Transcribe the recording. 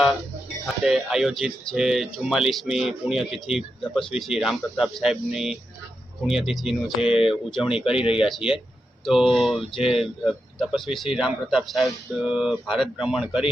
ખાતે આયોજિત જે 44મી પુણ્યતિથિ તપસ્વી શ્રી રામપ્રતાપ સાહેબની પુણ્યતિથિનું જે ઉજવણી કરી રહ્યા છીએ, તો જે તપસ્વી શ્રી રામપ્રતાપ સાહેબ ભારત ભ્રમણ કરી.